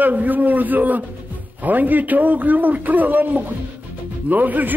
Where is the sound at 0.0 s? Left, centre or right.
Right.